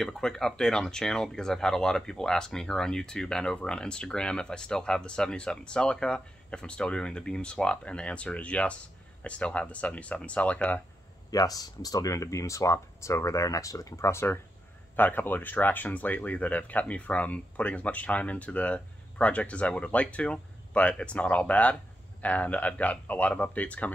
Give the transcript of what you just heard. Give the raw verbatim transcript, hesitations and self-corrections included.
Give a quick update on the channel because I've had a lot of people ask me here on YouTube and over on Instagram if I still have the seventy-seven Celica, if I'm still doing the beam swap, and the answer is yes, I still have the seventy-seven Celica. Yes, I'm still doing the beam swap. It's over there next to the compressor. I've had a couple of distractions lately that have kept me from putting as much time into the project as I would have liked to, but it's not all bad, and I've got a lot of updates coming.